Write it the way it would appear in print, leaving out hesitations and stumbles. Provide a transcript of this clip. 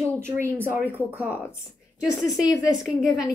Dreams Oracle cards, just to see if this can give any